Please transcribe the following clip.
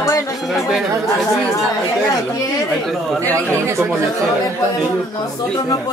Pero ahí déjalo, ahí déjalo, ahí déjalo. Como lo hicieron, ellos como lo hicieron.